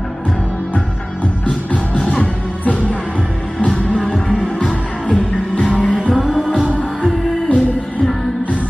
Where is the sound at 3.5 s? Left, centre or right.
Left.